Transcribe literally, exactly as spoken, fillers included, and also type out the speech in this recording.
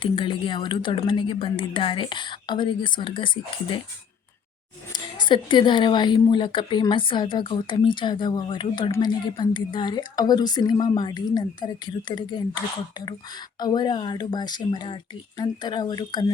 ತಿಂಗಳಿಗೆ ಅವರು ದೊಡ್ಮನೆಗೆ ಬಂದಿದ್ದಾರೆ. ಅವರಿಗೆ ಸ್ವರ್ಗ ಸಿಕ್ಕಿದೆ. ಸತ್ಯ ಧಾರಾವಾಹಿ ಮೂಲಕ ಫೇಮಸ್ ಆದ ಗೌತಮಿ ಜಾಧವ್ ಅವರು ದೊಡ್ಮನೆಗೆ ಬಂದಿದ್ದಾರೆ. ಅವರು ಸಿನಿಮಾ ಮಾಡಿ ನಂತರ ಕಿರುತೆರೆಗೆ ಎಂಟ್ರಿ ಕೊಟ್ಟರು. ಅವರ ಆಡು ಭಾಷೆ ಮರಾಠಿ. ನಂತರ ಅವರು ಕನ್ನಡ.